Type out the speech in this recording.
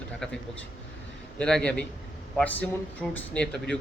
ঢাকা থেকে বলছি। এর আগে আমি পার্সিমন ফ্রুটস নিয়ে একটা ভিডিও।